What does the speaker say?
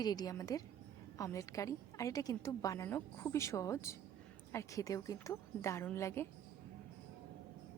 Ready আমাদের omelette কারি। আর এটা কিন্তু বানানো খুবই সহজ আর খেতেও কিন্তু দারুণ লাগে।